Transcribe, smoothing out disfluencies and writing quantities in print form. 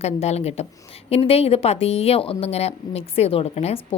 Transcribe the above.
എന്തായാലും കിട്ടും. ഇനി ഇത് പതിയെ ഒന്നിങ്ങനെ മിക്സ് ചെയ്ത് കൊടുക്കണേ.